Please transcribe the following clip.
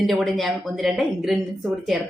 ഇതിന്റെ കൂടെ ഞാൻ ഒന്ന് രണ്ട് ഇൻഗ്രീഡിയൻസ് കൂടി ചേർത്ത്.